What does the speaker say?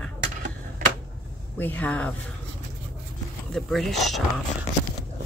We have the British shop.